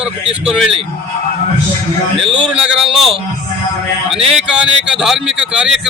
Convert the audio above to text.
వరకు తీసుకుని వెళ్ళి నెల్లూరు నగరంలో అనేక ధార్మిక కార్యక్రమాలు.